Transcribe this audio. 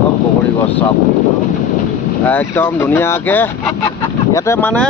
বগৰী গছ চাওক, একদম ধুনীয়াকৈ ইয়াতে মানে।